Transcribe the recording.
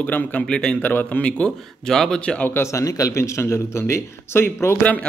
Programme complete అయిన తర్వాత మీకు జాబ్ వచ్చే అవకాశాన్ని కల్పించడం జరుగుతుంది. సో ఈ ప్రోగ్రామ్